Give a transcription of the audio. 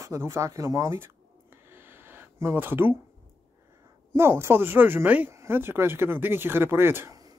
Dat hoeft eigenlijk helemaal niet. Maar wat gedoe. Nou, het valt dus reuze mee. Dus ik heb een dingetje gerepareerd.